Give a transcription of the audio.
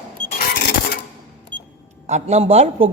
8 number.